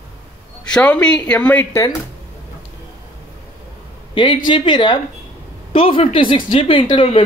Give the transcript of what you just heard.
Xiaomi Mi 10, 8 GB RAM, 256 GB internal.